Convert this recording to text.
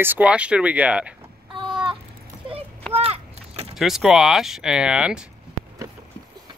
Squash did we get? Two squash. Two squash and?